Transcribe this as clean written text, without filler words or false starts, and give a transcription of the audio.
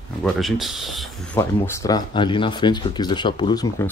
Agora a gente vai mostrar ali na frente, que eu quis deixar por último, que é um